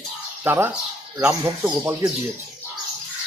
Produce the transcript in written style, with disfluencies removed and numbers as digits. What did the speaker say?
তারা রামভক্ত গোপালকে দিয়েছে।